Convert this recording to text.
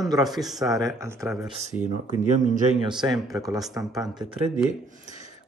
Andrò a fissare al traversino, quindi io mi ingegno sempre con la stampante 3D.